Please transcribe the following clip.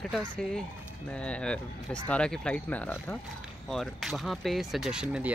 कलकत्ता से मैं विस्तारा की फ़्लाइट में आ रहा था और वहाँ पे सजेशन में दिया।